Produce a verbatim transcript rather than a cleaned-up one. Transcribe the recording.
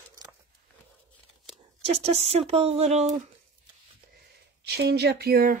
Just a simple little change up your